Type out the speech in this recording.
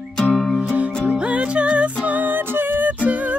I just want you to.